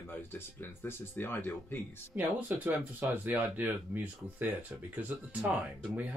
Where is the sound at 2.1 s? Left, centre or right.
Right.